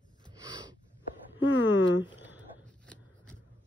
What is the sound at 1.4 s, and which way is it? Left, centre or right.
Speech, left.